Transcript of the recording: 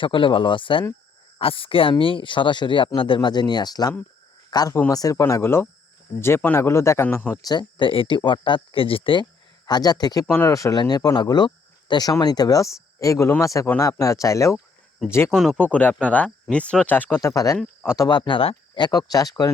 সকলে ভালো আছেন। আজকে আমি সরাসরি আপনাদের মাঝে নিয়ে আসলাম কার্পু মাছের পোনাগুলো। যে পোনাগুলো দেখানো হচ্ছে তো এটি অর্থাৎ কেজিতে 1000 থেকে 1500 লাইনের পোনাগুলো। তাই সম্মানিত ব্যাস, এইগুলো মাছের পোনা আপনারা চাইলেও যে কোনো পুকুরে আপনারা মিশ্র চাষ করতে পারেন অথবা আপনারা একক চাষ করে।